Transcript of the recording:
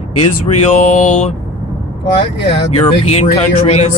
Israel, Well, yeah, European countries.